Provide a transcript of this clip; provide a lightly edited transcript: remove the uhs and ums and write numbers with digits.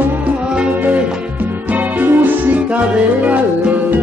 Suave, música del alma.